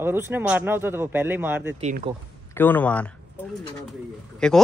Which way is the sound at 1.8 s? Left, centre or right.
Right.